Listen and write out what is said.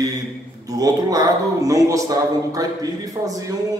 Do outro lado, não gostavam do caipira e faziam